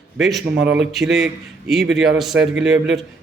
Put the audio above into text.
5 numaralı Kilek iyi bir yarış sergileyebilir.